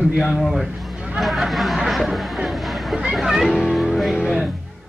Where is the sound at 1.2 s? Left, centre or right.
Centre.